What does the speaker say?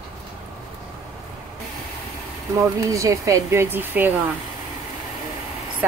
M oblije fè de diferan.